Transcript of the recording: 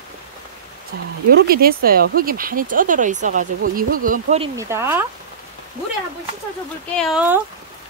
자, 요렇게 됐어요. 흙이 많이 쪄들어 있어가지고 이 흙은 버립니다. 물에 한번 씻어줘 볼게요.